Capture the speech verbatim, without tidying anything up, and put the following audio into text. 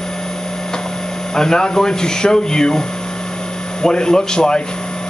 I'm now going to show you what it looks like.